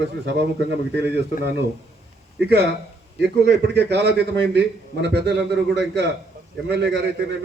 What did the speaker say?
సభాముఖంగా మీకు తెలియజేస్తున్నాను. ఇక ఎక్కువగా ఇప్పటికే కాలాతీతమైంది. మన పెద్దలందరూ కూడా ఇంకా ఎమ్మెల్యే గారు అయితేనేమి.